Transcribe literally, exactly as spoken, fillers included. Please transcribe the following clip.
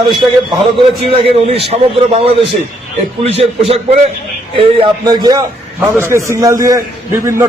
মানুষটাকে ভালো করে চিনে রাখেন, উনি সমগ্র বাংলাদেশে এই পুলিশের পোশাক পরে এই আপনার গিয়া মানুষকে সিগন্যাল দিয়ে বিভিন্ন।